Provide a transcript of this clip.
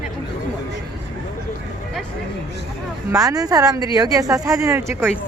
많은 사람들이 여기에서 사진을 찍고 있어요.